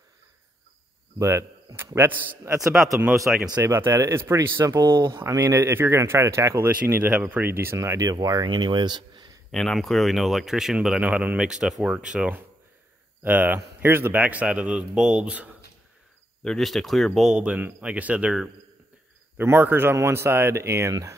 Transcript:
But that's about the most I can say about that. It's pretty simple. I mean, if you're going to try to tackle this, you need to have a pretty decent idea of wiring anyways. And I'm clearly no electrician, but I know how to make stuff work. So here's the back side of those bulbs. They're just a clear bulb, and like I said, they're markers on one side and